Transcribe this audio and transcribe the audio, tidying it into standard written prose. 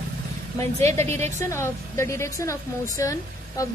म्हणजे the direction of motion of.